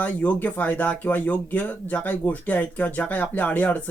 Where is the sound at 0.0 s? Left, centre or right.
Left.